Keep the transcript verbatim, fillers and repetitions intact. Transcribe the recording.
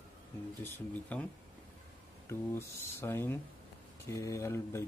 This will become two sine K L by.